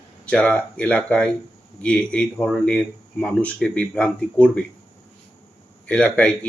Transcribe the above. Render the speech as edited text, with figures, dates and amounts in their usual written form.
যারা এলাকায় গিয়ে এই ধরনের মানুষকে বিভ্রান্তি করবে, এলাকায়।